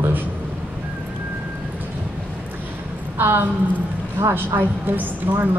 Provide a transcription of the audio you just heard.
Foundation? Gosh, there's Lauren.